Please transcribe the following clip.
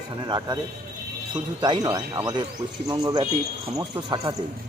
আকারে। শুধু তাই নয়, আমাদের পশ্চিমবঙ্গব্যাপী সমস্ত শাখাতেই।